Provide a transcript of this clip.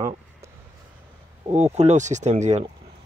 وكل système ديالو.